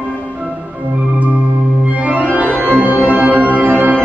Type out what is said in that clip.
(no speech)